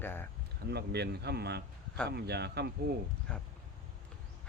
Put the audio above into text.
ก็ ขันหมากเบน คำหมาก ครับ คำยา คำพลู ครับ